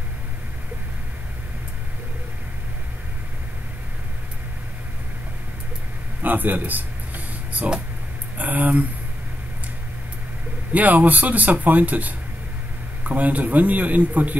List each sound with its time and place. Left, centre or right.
6.2 s speech: right
10.7 s speech: right